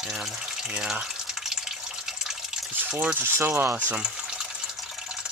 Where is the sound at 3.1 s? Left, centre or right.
Right.